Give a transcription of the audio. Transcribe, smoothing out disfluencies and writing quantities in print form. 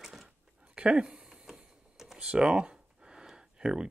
Okay, so here we